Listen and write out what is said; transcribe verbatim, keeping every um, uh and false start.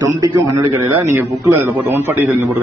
டுவெண்ட்டிக்கும் hundred இடையில நீங்க புக்கில் அதில் போட்டு ஒன் ஃபார்ட்டி இங்கே போட்டு.